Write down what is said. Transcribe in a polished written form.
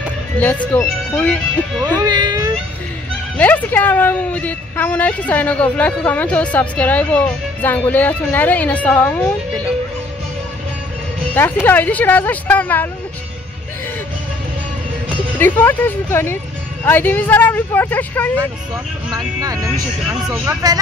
Let's go. خوبی؟ خوبی؟ مرسی که همراهمون بودید. همونایی که ساینا گفت، like و کامنت و subscribe و زنگوله یادتون نره. اینستا هامون وقتی که ID ش رو نذاشتم معلوم می‌شه. Report ش می‌کنید. ID می‌ذارم report ش کنید. من نه نمی‌شه که من swap کنم.